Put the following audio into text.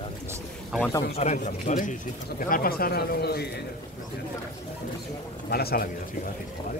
Aguantamos. Ahora entramos, ¿vale? Sí. Dejar pasar a los... Balas a la vida, sí, gracias, ¿vale?